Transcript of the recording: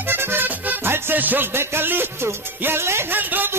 A excepción de Calixto y Alejandro.